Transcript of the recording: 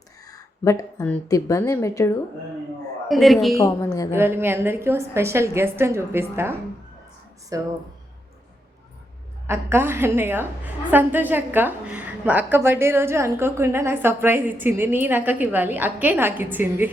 But అంత ఇబ్బంది ఏం పెట్టడు. అందరికీ కామన్ కదా. ఇవాళ మీ అందరికీ ఒక స్పెషల్ గెస్ట్ అని చూపిస్తా. సో అక్క, అన్నయ్య, సంతోష్ అక్క. మా అక్క బర్త్డే రోజు అనుకోకుండా నాకు సర్ప్రైజ్ ఇచ్చింది. నేను అక్కకి ఇవ్వాలి, అక్కే నాకు ఇచ్చింది.